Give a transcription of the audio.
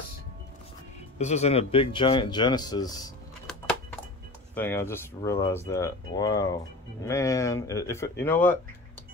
This is in a big giant Genesis thing. I just realized that. Wow. Man, if you know what?